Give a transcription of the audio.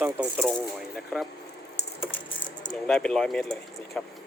ต้องตรงๆหน่อยนะครับ ลงได้เป็น100 เมตรเลยนี่ครับ